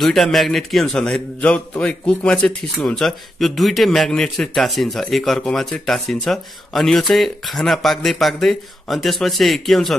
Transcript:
दुईटा म्याग्नेट के हुन्छ भन्दाखेरि जब तपाईँ कुकमा चाहिँ थिच्नुहुन्छ, यो दुईटै म्याग्नेट चाहिँ टाँसिन्छ, एक अर्कोमा चाहिँ टाँसिन्छ। अनि यो चाहिँ खाना पाक्दै पाक्दै अनि त्यसपछि के हुन्छ।